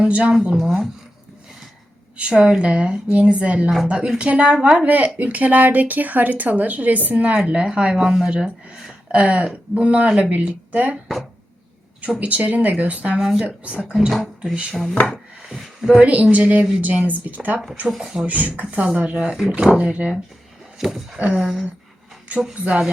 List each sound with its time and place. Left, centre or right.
0.0 s speech: right
0.5 s speech: centre
2.1 s a woman's voice: centre
4.9 s a woman's voice: right
12.2 s a woman's voice: right
13.1 s a woman's voice: centre
14.1 s speech: centre
14.5 s a woman's voice: centre
15.1 s a sound: centre
16.0 s a woman's voice: right
18.0 s speech: centre
18.3 s a woman's voice: right
19.1 s a woman's voice: centre
20.7 s speech: centre